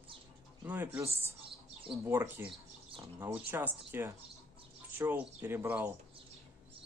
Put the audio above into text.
Ну и плюс уборки там на участке, пчел перебрал.